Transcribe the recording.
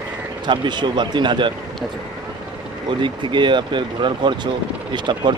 2600 বা 3000। আচ্ছা। ওদিক থেকে আপনার ঘোরার খরচ, স্টাফ খরচ।